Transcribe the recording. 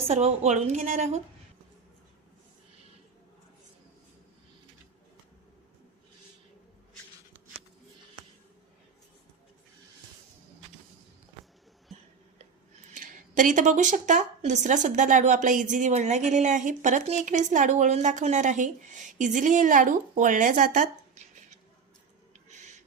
सर्व वळून घेणार आहोत. तर इथं बघू शकता, दुसरा सुद्धा लाडू आपला इझिली वळला गेलेला आहे. परत मी एक वेळेस लाडू वळून दाखवणार आहे. इझिली हे लाडू वळले जातात.